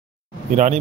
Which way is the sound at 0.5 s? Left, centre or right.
Right.